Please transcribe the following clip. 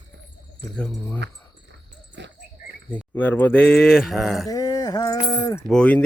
नर्मदे हर. भोईंदे.